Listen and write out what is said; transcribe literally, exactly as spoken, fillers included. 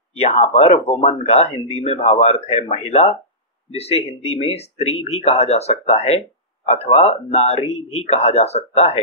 यहाँ पर वुमन का हिंदी में भावार्थ है महिला, जिसे हिंदी में स्त्री भी कहा जा सकता है अथवा नारी भी कहा जा सकता है।